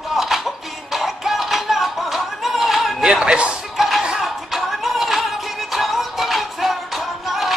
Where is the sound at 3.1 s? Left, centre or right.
Centre.